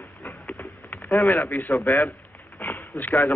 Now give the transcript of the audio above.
That may not be so bad. This guy's a